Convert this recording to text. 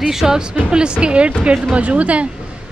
Shops बिल्कुल इसके इर्द गिर्द मौजूद हैं।